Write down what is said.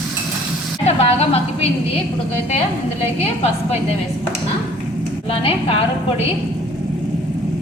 బాగా మగ్గిపోయింది. ఇప్పుడు అయితే ఇందులోకి పసుపు అయితే వేసుకుంటున్నా. అలానే కారం పొడి.